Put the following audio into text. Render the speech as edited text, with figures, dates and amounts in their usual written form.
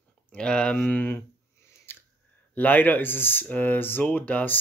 Leider ist es so, dass